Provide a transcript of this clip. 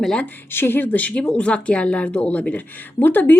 Şehir dışı gibi uzak yerlerde olabilir. Burada büyük